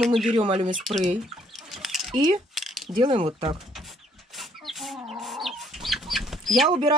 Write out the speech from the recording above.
Мы берем алюмиспрей и делаем вот так. Я убираю.